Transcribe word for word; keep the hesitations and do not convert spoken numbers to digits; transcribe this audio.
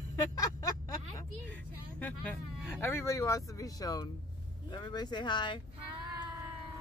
I'm being shown. Hi. Everybody wants to be shown. Everybody say hi. Hi.